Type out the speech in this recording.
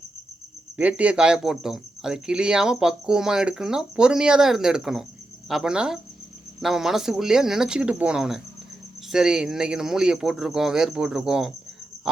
வேட்டியை காய போட்டோம், அதை கிழியாமல் பக்குவமாக எடுக்கணும்னா பொறுமையாக தான் இருந்து எடுக்கணும். அப்போனா நம்ம மனசுக்குள்ளேயே நினச்சிக்கிட்டு போனோன்னு, சரி இன்றைக்கி இந்த மூலிகை போட்டிருக்கோம், வேர் போட்டிருக்கோம்.